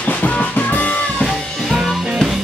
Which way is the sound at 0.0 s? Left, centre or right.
Left.